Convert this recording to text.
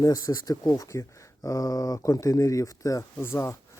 Несостиковки контейнерів те за.